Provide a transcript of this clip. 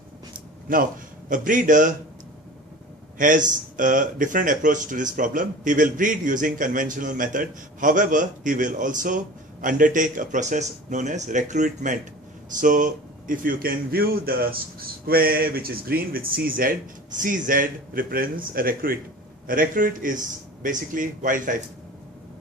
Now, a breeder has a different approach to this problem. He will breed using conventional method. However, he will also undertake a process known as recruitment. So if you can view the square which is green with CZ, CZ represents a recruit. A recruit is basically wild type.